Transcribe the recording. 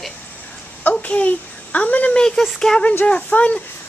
Okay, I'm gonna make a scavenger, a fun